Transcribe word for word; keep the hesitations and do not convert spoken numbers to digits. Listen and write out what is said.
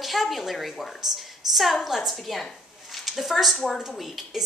Vocabulary words. So let's begin. The first word of the week is